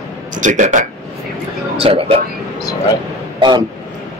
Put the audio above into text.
I'll take that back. Sorry about that. It's all right.